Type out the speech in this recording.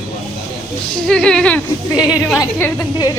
പേര് മാറ്റി എഴുതേണ്ടി വരും.